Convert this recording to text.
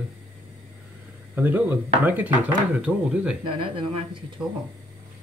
And they don't look maggoty either at all, do they? No, they're not maggoty at all.